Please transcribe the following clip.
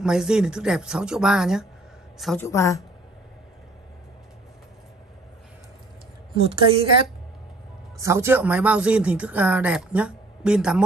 Máy zin thì thức đẹp 6,3 triệu nhé. 6,3 triệu. Một cây XS 6 triệu, máy bao zin hình thức đẹp nhá. Pin 81.